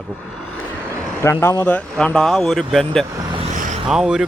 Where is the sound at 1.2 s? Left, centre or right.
Left.